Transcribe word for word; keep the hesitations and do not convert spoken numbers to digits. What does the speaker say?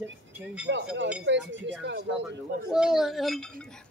Change my No, no, it's basically just kind of welded. Well, and.